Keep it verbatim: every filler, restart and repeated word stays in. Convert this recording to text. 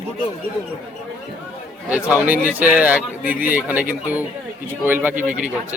এই ছাউনির নিচে এক দিদি এখানে কিন্তু কিছু কোয়েল পাখি বিক্রি করছে।